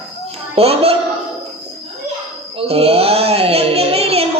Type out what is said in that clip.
โอ้ย โอเค ยังไม่ได้เรียน